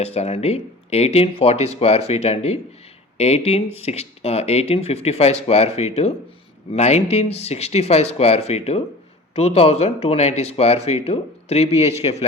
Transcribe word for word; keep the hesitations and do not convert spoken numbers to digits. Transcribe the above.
చేస్తానండి. Eighteen forty square feet అండి, eighteen six eighteen fifty five square feet, nineteen sixty five square feet, two thousand two ninety square feet, three B H K flat.